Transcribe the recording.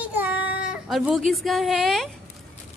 और वो किसका है?